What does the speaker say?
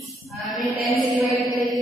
मैं 10 से डिवाइड।